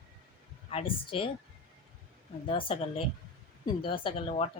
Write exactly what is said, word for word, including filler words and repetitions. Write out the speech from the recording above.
அடிச்சுட்டு தோசைக்கல் தோசைக்கல் ஓட்டை.